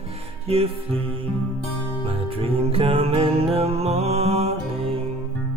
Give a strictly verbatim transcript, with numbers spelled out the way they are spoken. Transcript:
You flee, my dream come in the morning.